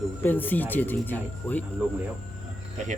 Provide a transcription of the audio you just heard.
เป็น 47 จริงๆโอ้ย ลงแล้ว แต่เห็ด